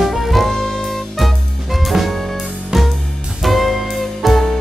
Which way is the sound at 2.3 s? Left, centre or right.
Centre.